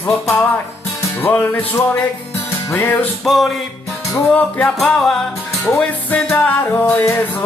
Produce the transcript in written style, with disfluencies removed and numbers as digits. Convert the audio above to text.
W opałach, wolny człowiek, mnie już poli głupia pała, łysy daro jest.